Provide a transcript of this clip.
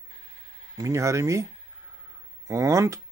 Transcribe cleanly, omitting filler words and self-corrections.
Mini-HDMI. Und